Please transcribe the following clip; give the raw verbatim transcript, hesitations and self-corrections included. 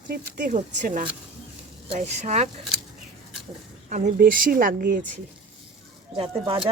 তৃপ্তি হচ্ছে না, তাই শাক আমি বেশি লাগিয়েছি যাতে বাজার।